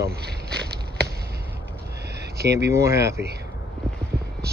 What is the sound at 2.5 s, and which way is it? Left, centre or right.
Speech, centre.